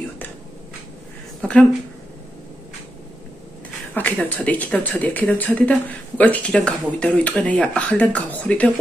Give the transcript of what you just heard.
მაგრამ აქედან ვცადე, იქიდან ვცადე, აქედან ვცადე და მოკლედ იქიდან გამოვიდა, რომ იტყვენ, აი ახალიდან გავხრიტე.